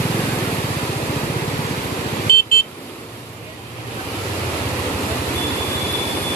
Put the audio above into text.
(no speech)